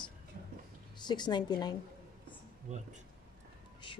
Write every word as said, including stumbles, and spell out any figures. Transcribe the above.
six ninety-nine. What?